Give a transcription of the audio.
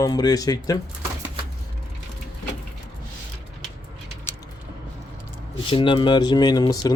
Buraya çektim. İçinden mercimeğini, mısırını.